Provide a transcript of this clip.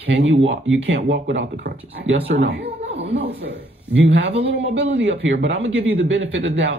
Can you walk? You can't walk without the crutches. Yes or no? Hell no, no, sir. You have a little mobility up here, but I'm going to give you the benefit of the doubt.